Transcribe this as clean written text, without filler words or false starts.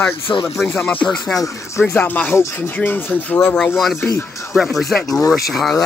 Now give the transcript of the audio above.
Heart and soul that brings out my personality, brings out my hopes and dreams, and forever I want to be representing Marisha Harlett.